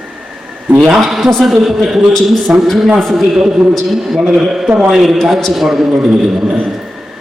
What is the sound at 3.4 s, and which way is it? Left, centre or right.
Speech, right.